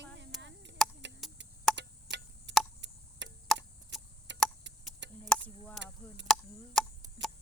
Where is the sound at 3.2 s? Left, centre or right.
Right.